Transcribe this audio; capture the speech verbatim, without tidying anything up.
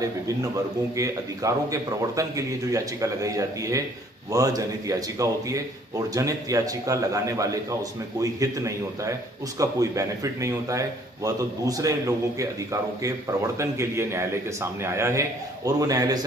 विभिन्न वर्गों के अधिकारों के प्रवर्तन के लिए जो याचिका लगाई जाती है वह जनहित याचिका होती है और जनहित याचिका लगाने वाले का उसमें कोई हित नहीं होता है, उसका कोई बेनिफिट नहीं होता है। वह तो दूसरे लोगों के अधिकारों के प्रवर्तन के लिए न्यायालय के सामने आया है और वो न्यायालय से।